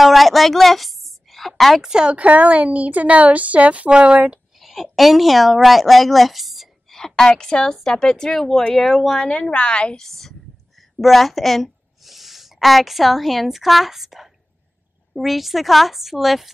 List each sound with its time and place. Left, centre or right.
0.0 s a sound: centre
1.5 s speech: centre
1.8 s speech: centre
4.6 s a woman's voice: centre
7.0 s a woman's voice: centre
9.2 s speech: centre
9.9 s a woman's voice: centre